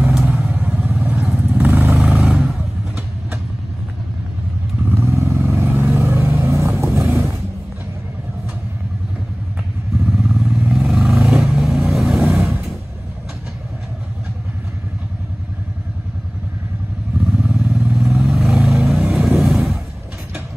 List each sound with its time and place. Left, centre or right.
0.1 s vehicle: centre
2.1 s vehicle: centre
4.8 s vehicle: right
6.4 s vehicle: right
6.7 s vehicle: right
10.0 s vehicle: centre
17.2 s vehicle: centre
17.9 s vehicle: centre